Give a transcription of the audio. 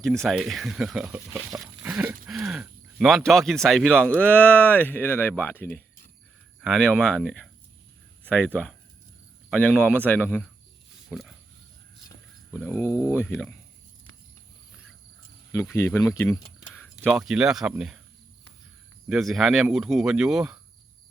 กินใส่ นอนจอกินใส่พี่น้องเอ้ยเอ็นอะไรบาทที่นี่ หาแนวมาอันนี้ ใส่ตัว เอายังนอนมาใส่เนาะฮึ พุ่นอ่ะ พุ่นอ่ะโอ้ยพี่น้อง ลูกพี่เพิ่นมากิน เจาะกินแล้วครับนี่ เดี๋ยวสิหาแนวมาอุดหูเพิ่นอยู่